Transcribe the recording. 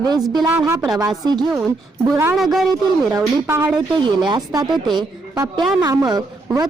परवेज बिलाल हा प्रवासी घेऊन बुऱ्हाणनगर येथील मिरवली पहाड येथे गेले असता तेथे पप्प्या नामक व